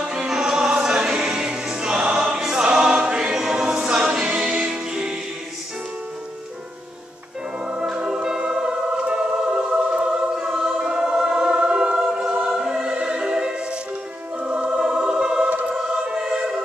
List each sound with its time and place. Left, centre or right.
0.0 s music: centre
3.3 s choir: centre
4.3 s music: centre
7.6 s music: centre
9.8 s choir: centre
12.4 s music: centre
14.4 s choir: right